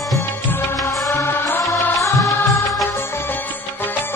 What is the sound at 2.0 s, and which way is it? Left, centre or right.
Music, left.